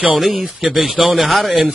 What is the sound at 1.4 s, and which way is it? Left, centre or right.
Speech, centre.